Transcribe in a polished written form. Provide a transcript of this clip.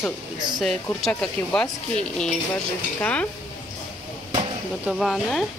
Z kurczaka kiełbaski i warzywka gotowane.